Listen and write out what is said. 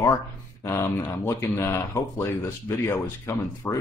are. I'm looking, hopefully this video is coming through.